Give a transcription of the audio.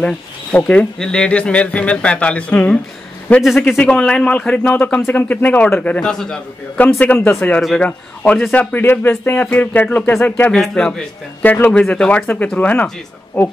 Okay. ये ladies male female 45 रुपये। जैसे किसी को ऑनलाइन माल खरीदना हो तो कम से कम कितने का ऑर्डर करें? 10,000 रुपये। कम से कम 10,000 रुपये का। और जैसे आप PDF भेजते हैं या फिर कैटलॉग कैसे क्या भेजते हैं आप? कैटलॉग भेज देते हैं व्हाट्सएप के थ्रू, है ना? जी सर। ओके।